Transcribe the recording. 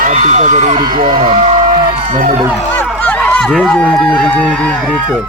അടിപതറിയിരിക്കുകയാണ് നമ്മുടെ ജോജോയുടെയും റിജോയുടെയും ഗ്രൂപ്പ്.